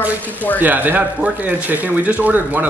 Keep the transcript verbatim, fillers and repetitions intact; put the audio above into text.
Barbecue pork. Yeah, they had pork and chicken. We just ordered one of